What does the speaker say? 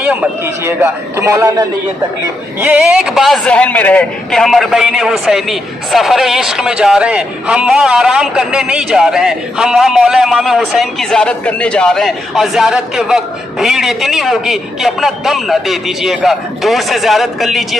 मत कीजिएगा कि मौलाना ने ये तकलीफ। ये एक बात जहन में रहे कि हम अरबईन हुसैनी सफ़र इश्क में जा रहे हैं, हम वहाँ आराम करने नहीं जा रहे हैं, हम वहाँ मौला इमाम हुसैन की ज़ियारत करने जा रहे हैं। और ज़ियारत के वक्त भीड़ इतनी होगी कि अपना दम न दे दीजिएगा, दूर से ज़ियारत कर लीजिए।